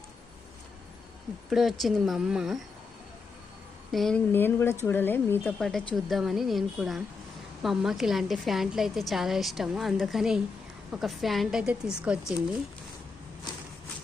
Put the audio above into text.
ఇప్పుడే వచ్చింది మా అమ్మ. నేను కూడా చూడలే, మీతో పాటే చూద్దామని నేను కూడా. మా అమ్మకి ఇలాంటి ప్యాంట్లు అయితే చాలా ఇష్టము, అందుకని ఒక ప్యాంట్ అయితే తీసుకొచ్చింది.